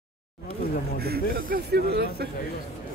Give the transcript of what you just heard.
זה מועדפים?